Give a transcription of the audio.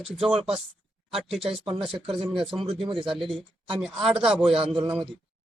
जवळपास 48-50 एकर जमीन या समृद्धीमध्ये चाललेली. आम्ही 8-10 भाऊ या आंदोलनामध्ये.